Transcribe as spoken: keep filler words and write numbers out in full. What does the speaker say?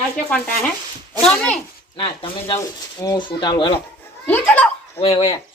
આવશે કોણતા હે? તમે? ના, તમે જાઓ, હું છૂટાલું. હેલો. હું ચલાવું. ઓય ઓય.